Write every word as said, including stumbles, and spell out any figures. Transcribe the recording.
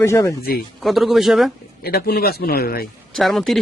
বেশি হবে? জি। কতটুকু বেশি হবে? এটা পনেরো পাঁচ মণ হবে ভাই। চার মণ তিরিশ।